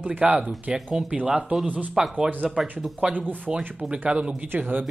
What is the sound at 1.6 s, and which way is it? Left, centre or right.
Speech, right.